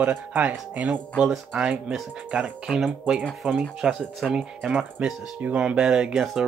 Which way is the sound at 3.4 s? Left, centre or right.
Right.